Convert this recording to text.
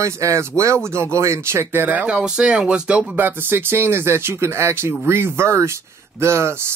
As well, we're gonna go ahead and check that out. Like I was saying, what's dope about the 16 is that you can actually reverse the